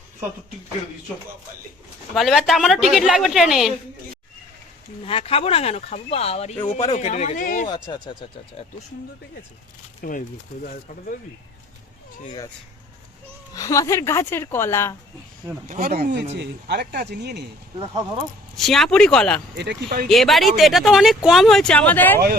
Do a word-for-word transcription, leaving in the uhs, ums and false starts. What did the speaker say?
চল, তোর টিকিট কেটে দিস, চল। বলে এবার তো আমারও টিকিট লাগবে ট্রেনে। হ্যাঁ, খাবো না কেন, খাবো বাবারি। ওপারেও কেটে রেখেছে। ও আচ্ছা আচ্ছা আচ্ছা আচ্ছা আচ্ছা, এত সুন্দর পেকেছে। ঠিক আছে। আমাদের গাছের কলা। দারুণ হয়েছে। আরেকটা আছে, নিয়ে নে। এটা খাও, ধরো। শিয়াপুরি কলা। এটা কি পারি? এবারই তো এটা তো অনেক কম হয়েছে আমাদের।